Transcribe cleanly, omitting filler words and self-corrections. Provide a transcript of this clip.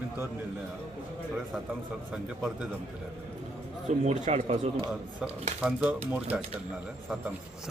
तोच निर्णय आहा, सगळे 7ांक सांजे परते जमतले. सो मोर्चा हाडपाचो? सांजचो मोर्चा हाडटले नाल्यार 7ांक.